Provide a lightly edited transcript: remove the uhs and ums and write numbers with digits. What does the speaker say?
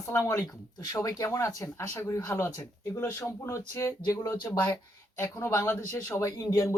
আসসালামু আলাইকুম। তো সবাই কেমন আছেন? আশা করি ভালো আছেন। এগুলো সম্পূর্ণ হচ্ছে যেগুলো হচ্ছে এখনো বাংলাদেশে সবাই ইন্ডিয়ান।